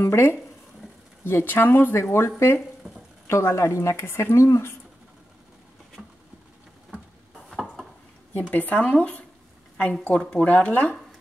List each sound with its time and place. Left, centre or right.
0.0 s speech: left
6.0 s a sound: centre
8.3 s speech: left
10.3 s speech: left